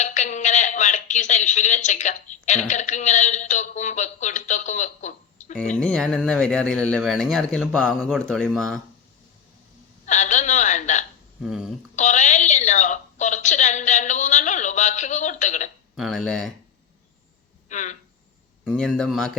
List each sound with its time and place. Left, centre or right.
0.0 s speech: left
5.8 s speech: centre
10.1 s speech: left
11.4 s speech: centre
11.9 s speech: left
16.0 s speech: centre
17.7 s speech: left
18.6 s speech: centre